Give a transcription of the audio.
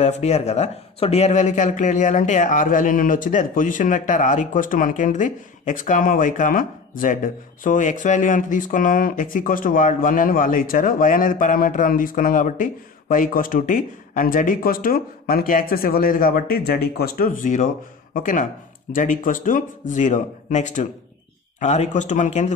FDR కదా. So DR value calculate చేయాలంటే are value నుండి వచ్చింది. అది position vector r equals to మనకేంటిది? X comma y comma z. So x value ఎంత తీసుకున్నాం? X equals to 1 అని వాళ్ళే ఇచ్చారు. వై అనేది పారామీటర్ అని తీసుకున్నాం కాబట్టి y equals to t and z equals to మనకి యాక్సెస్ ఇవ్వలేదు కాబట్టి Z equals to 0. ఓకేనా? Z equals to 0. Next r equals to మనకి ఏంటి?